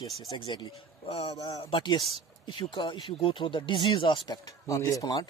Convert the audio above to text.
Exactly. But yes, if you go through the disease aspect of this plant.